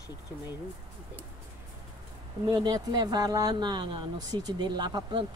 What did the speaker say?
Achei que tinha mais um. Não tem. O meu neto levar lá no sítio dele lá para plantar.